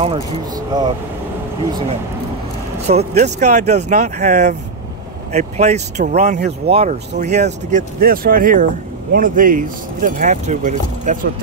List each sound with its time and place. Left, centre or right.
0.0 s speech: centre
2.8 s speech: right